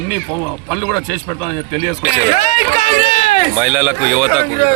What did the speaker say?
అన్ని పనులు కూడా చేసి పెడతానని తెలియజేసుకుంటాను. మహిళలకు, యువతకు.